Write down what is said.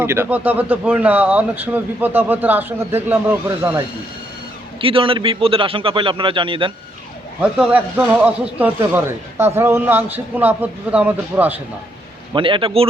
কিনা? বিপদ আপদে পড়ি না, অনেক সময় বিপদ আপদের আশঙ্কা দেখলে আমরা উপরে জানাই দিই। কি ধরনের বিপদের আশঙ্কা পাইলে আপনারা জানিয়ে দেন? হয়তো একজন অসুস্থ হতে পারে, তাছাড়া অন্য আংশিক কোনো আপদ বিপদ আমাদের উপর আসে না। মানে একটা গরু।